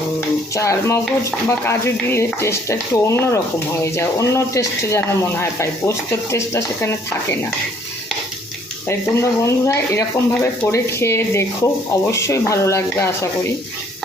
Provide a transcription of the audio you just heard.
চার মগজ বা কাজু দিলে টেস্টটা একটু অন্যরকম হয়ে যায়, অন্য টেস্টে যেন মনে হয় পাই, পোস্তর টেস্টটা সেখানে থাকে না। তাই তোমরা বন্ধুরা এরকমভাবে করে খেয়ে দেখো, অবশ্যই ভালো লাগবে আশা করি।